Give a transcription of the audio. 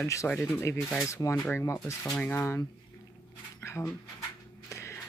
So I didn't leave you guys wondering what was going on.